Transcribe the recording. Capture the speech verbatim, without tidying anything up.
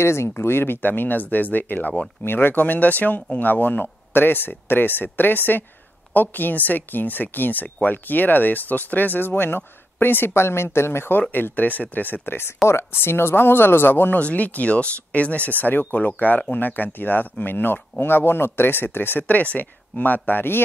Incluir vitaminas desde el abono. Mi recomendación, un abono trece, trece, trece o quince, quince, quince. Cualquiera de estos tres es bueno, principalmente el mejor, el trece, trece, trece. Ahora, si nos vamos a los abonos líquidos, es necesario colocar una cantidad menor. Un abono trece, trece, trece mataría